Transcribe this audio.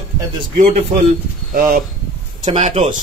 At this beautiful tomatoes.